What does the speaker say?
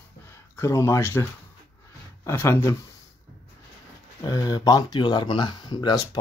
Kromajlı. Efendim bant diyorlar buna. Biraz.